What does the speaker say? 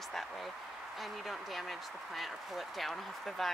That way, and you don't damage the plant or pull it down off the vine.